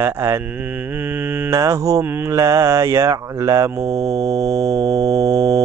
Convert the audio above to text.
أنهم لا يعلمون.